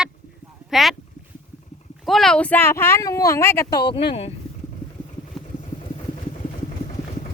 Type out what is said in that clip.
แพท กูละอุตส่าห์พานมะม่วงไว้กระโตกหนึ่ง